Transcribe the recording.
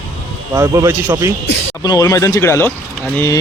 वैभवभाईची shopping. आपण ओल मैदानच्या इकडे आलो आणि.